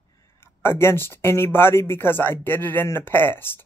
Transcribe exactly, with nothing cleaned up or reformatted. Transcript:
against anybody because I did it in the past.